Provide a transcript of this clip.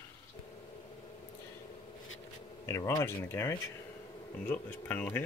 It arrives in the garage, comes up this panel here.